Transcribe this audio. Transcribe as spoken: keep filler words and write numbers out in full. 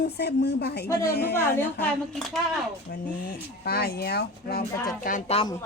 แซ่บมือบ่ายอีก ก็เดินหรือเปล่าเลี้ยงควายมากินข้าว วันนี้ป้าแย้วเราไปจัดการตำ